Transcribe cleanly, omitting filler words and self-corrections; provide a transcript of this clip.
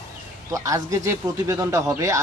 তো আজকে যে প্রতিবেদনটা হবে,